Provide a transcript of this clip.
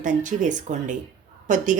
దంచి వేసుకోండి. కొద్దిగా.